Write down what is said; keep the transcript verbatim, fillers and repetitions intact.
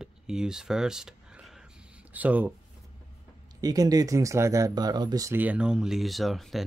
use first. So you can do things like that, but obviously a normal user, they